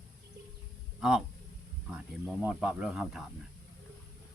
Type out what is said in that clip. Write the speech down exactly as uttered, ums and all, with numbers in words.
อ้าว อ่าเห็นบ่มอดปั๊บแล้วเฮาถามนะ